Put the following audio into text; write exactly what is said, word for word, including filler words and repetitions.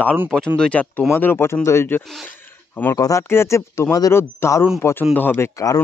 দারুণ পছন্দ হয়েছে আর তোমাদেরও পছন্দ হয়েছে। আমার কথা আটকে যাচ্ছে, তোমাদেরও দারুণ পছন্দ হবে কারণ।